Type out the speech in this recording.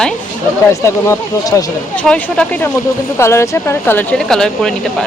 Price থাকবে মাত্র 600 টাকা। 600 টাকা। এটার মধ্যেও কিন্তু কালার আছে, আপনারা কালার চাইলে কালার করে নিতে পারেন।